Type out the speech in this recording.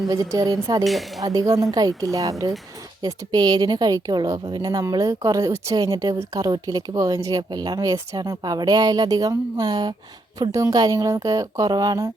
Vegetarians അധികമൊന്നും കഴിക്കില്ല, അവർ just പേരിന് കഴിക്കുകയുള്ളൂ. അപ്പോൾ പിന്നെ നമ്മൾ കുറേ ഉച്ച കഴിഞ്ഞിട്ട് കറുകുറ്റിയിലേക്ക് പോവുകയും ചെയ്യും. അപ്പോൾ എല്ലാം വേസ്റ്റാണ്. അപ്പോൾ അവിടെ ആയാലും അധികം ഫുഡും കാര്യങ്ങളൊക്കെ കുറവാണ്.